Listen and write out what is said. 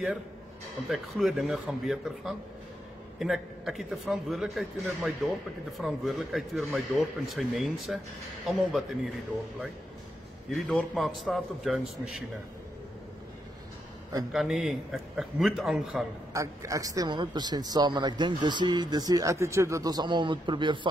Want ek glo dinge gaan beter gaan. En ek het 'n verantwoordelikheid teenoor my dorp, ek het 'n verantwoordelikheid teenoor my dorp en sy mense, almal wat in hierdie dorp bly. Hierdie dorp maak staat op Jones masjiene. Ek kan nie, ek moet aangaan. Ek stem 100% saam en ek dink dis die attitude wat ons almal moet probeer vat.